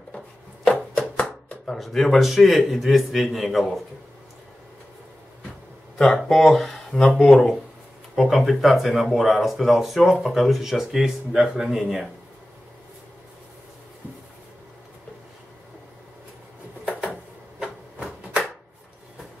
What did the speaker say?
Также две большие и две средние головки. Так, по набору, по комплектации набора рассказал все. Покажу сейчас кейс для хранения.